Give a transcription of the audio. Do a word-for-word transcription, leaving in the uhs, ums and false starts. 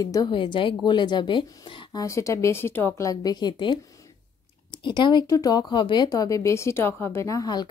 সিদ্ধ হয়ে যায়, গলে যাবে, সেটা বেশি টক লাগবে খেতে। এটাও একটু টক হবে, তবে বেশি টক হবে না, হালকা।